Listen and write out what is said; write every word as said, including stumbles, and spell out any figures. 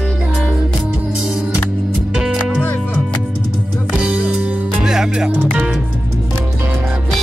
مليح مليح.